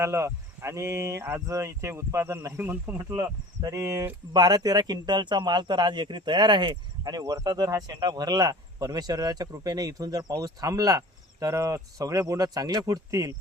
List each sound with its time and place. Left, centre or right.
0.0 s speech: right
2.6 s speech: right
3.0 s speech: right
4.3 s speech: right